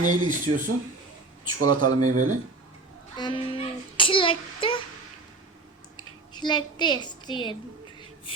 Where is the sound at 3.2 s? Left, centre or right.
Centre.